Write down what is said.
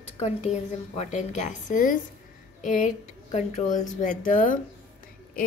Contains important gases. It controls weather.